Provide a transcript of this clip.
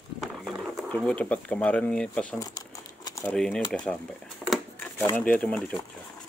Kayak gini. Cuma cepat, kemarin nih pesen, hari ini udah sampai. Karena dia cuma di Jogja.